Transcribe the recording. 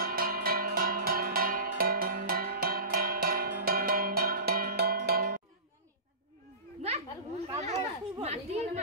মাটি।